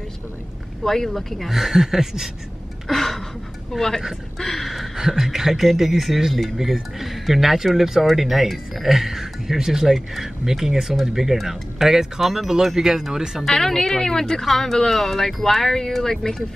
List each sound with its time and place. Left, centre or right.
0.8 s speech: centre
1.5 s speech: centre
2.9 s a sound: centre
3.7 s speech: centre
4.4 s speech: centre
4.9 s speech: centre
13.5 s speech: centre
14.4 s speech: centre